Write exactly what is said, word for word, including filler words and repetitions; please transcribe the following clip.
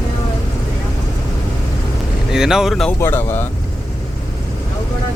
இது என்ன ஊர்? நவ்பாடாவா?